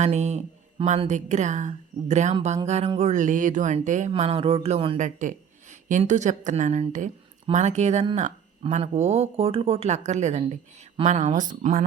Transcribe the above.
కానీ మన దగ్గర గ్రామ్ బంగారం కూడా లేదు అంటే మనం రోడ్లో ఉండట్టే. ఎందుకు చెప్తున్నానంటే మనకేదన్నా మనకు కోట్లు కోట్లు అక్కర్లేదండి. మన.